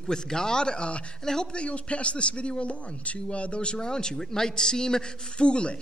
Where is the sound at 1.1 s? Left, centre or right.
Centre.